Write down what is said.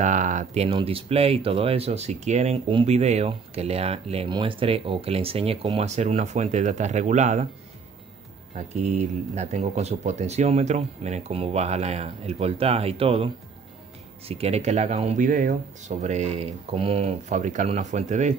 Tiene un display y todo eso. Si quieren un video que le muestre o que le enseñe cómo hacer una fuente de data regulada, aquí la tengo con su potenciómetro. Miren cómo baja el voltaje y todo. Si quieren que le hagan un video sobre cómo fabricar una fuente de